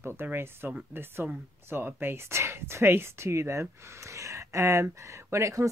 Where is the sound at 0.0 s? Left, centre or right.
Right.